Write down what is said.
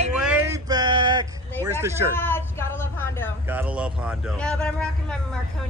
Way back. Where's the shirt? Garage. Gotta love Hondo. Gotta love Hondo. No, but I'm rocking my Marconi.